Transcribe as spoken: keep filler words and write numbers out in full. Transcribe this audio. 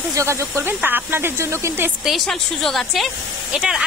যোগাযোগ করবেন। তা আপনাদের জন্য কিন্তু স্পেশাল সুযোগ আছে। এটার।